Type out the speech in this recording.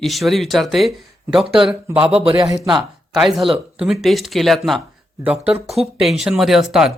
ईश्वरी विचारते, डॉक्टर, बाबा बरे आहेत ना? काय झालं? तुम्ही टेस्ट केल्यात ना? डॉक्टर खूप टेन्शनमध्ये असतात.